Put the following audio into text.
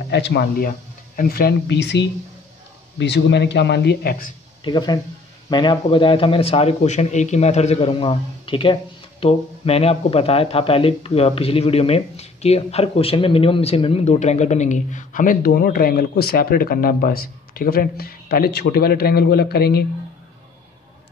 H मान लिया, and friend BC को मैंने क्या मान लिया, एक्स। ठीक है फ्रेंड, मैंने आपको बताया था मैंने सारे क्वेश्चन एक ही मेथड से करूँगा। ठीक है, तो मैंने आपको बताया था पहले पिछली वीडियो में कि हर क्वेश्चन में मिनिमम से मिनिमम दो ट्रायंगल बनेंगे, हमें दोनों ट्रायंगल को सेपरेट करना है बस। ठीक है फ्रेंड, पहले छोटे वाले ट्रायंगल को अलग करेंगे।